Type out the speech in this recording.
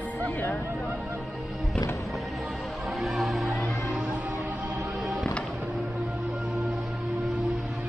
Iya.